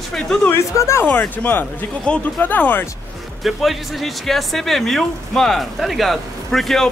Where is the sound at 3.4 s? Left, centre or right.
Centre.